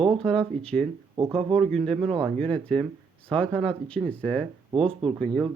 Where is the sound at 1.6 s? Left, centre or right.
Centre.